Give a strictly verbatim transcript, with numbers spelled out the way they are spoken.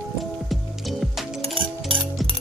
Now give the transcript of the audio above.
(no speech)